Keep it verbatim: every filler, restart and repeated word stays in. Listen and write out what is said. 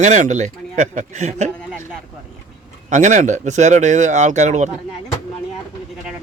അങ്ങനെയുണ്ടല്ലേ? മണിയാർ കുലുക്കിക്കട എന്ന് പറഞ്ഞാൽ എല്ലാവർക്കും അറിയാം. അങ്ങനെയുണ്ട്. ബസ്സുകാരോട് ഏത് ആൾക്കാരോട് പറഞ്ഞു പറഞ്ഞാലും മണിയാർ കുലുക്കിക്കട.